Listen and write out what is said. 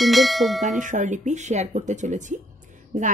সুন্দর ফোক গানের স্বরলিপি শেয়ার করতে চলেছি।